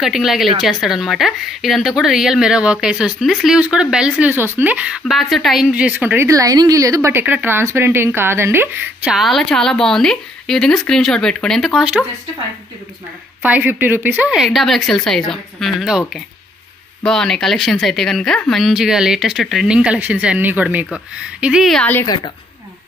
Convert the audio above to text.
Cutting లాగా ఇలా ఇచ్చేస్తాడు అనమాట. ఇదంతా కూడా real mirror work వేసి వస్తుంది. స్లీవ్స్ కూడా బెల్ స్లీవ్స్ వస్తుంది. Back side tying చేసుకుంటారు. ఇది లైనింగ్ లేదు, బట్ ఎక్కడ ట్రాన్స్పరెంట్ ఏం కాదండి. చాలా చాలా బాగుంది. ఈ విధంగా స్క్రీన్ షాట్ పెట్టుకోండి. ఎంత cost? Just 550 rupees madam. 550 rupees, XXL size. Okay, బాగున్నాయి కలెక్షన్స్ అయితే కనుక. మంచిగా latest trending collections అన్నీ కూడా మీకు. ఇది ఆలియా కట్.